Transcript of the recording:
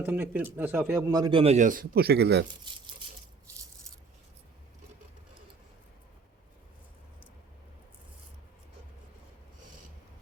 Santimlik bir mesafeye bunları gömeceğiz. Bu şekilde.